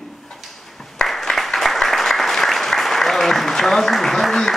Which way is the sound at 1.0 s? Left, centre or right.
Centre.